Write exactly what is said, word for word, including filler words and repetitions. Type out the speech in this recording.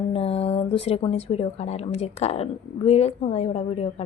दुसरे कोणीच व्हिडिओ काढायला म्हणजे का वेळच नव्हता एवढा व्हिडिओ काढायला.